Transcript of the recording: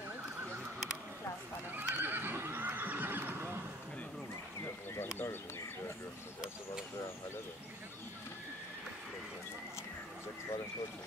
Klaas war das. Das war gar nicht da gewesen. Das erste war doch der High Level. Und 6 war der Stolz.